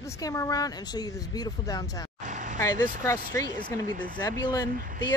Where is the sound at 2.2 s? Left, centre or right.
Right.